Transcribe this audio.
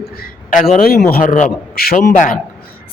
11ই মুহররম সোমবার।